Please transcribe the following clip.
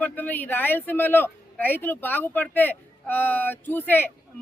ఈ రాయలసీమలో రైతులు బాగుపడితే చూసే.